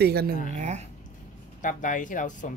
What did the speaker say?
4 กับ 1 นะ ตราบใดที่เราสวม